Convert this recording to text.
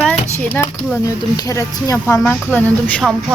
Ben şeyden kullanıyordum. Keratin yapandan kullanıyordum. Şampuan.